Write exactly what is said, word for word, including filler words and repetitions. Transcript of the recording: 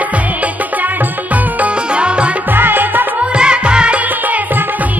सेठ चाही। जवन साहेब पूरा करिए समधी।